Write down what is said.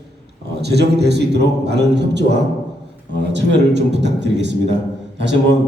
제정이 될 수 있도록 많은 협조와 참여를 좀 부탁드리겠습니다. 다시 한번.